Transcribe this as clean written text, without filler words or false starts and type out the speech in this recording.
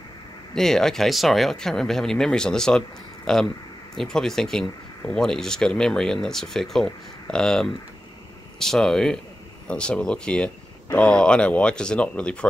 Yeah, okay, sorry, I can't remember how many memories on this. You're probably thinking, well, why don't you just go to memory? And that's a fair call. So let's have a look here. Oh, I know why, because they're not really